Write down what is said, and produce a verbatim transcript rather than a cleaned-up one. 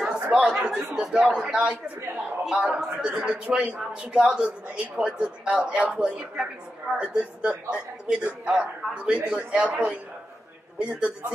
Smart because it's the dark night. Uh, the, the train, Chicago, the eight point uh, airplane. Uh, this the uh, with the uh, with the airplane, with the.